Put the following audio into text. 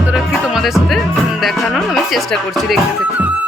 কি তোমাদের সাথে দেখানোর আমি চেষ্টা করছি, দেখতে থেকো।